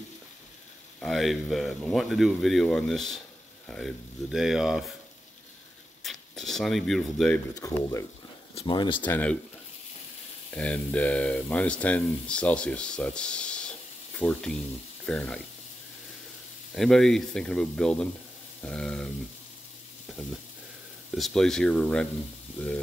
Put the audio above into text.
I've been wanting to do a video on this. I had the day off. It's a sunny, beautiful day, but it's cold out. It's minus 10 out, and minus 10 Celsius, that's 14 Fahrenheit. Anybody thinking about building? This place here we're renting, the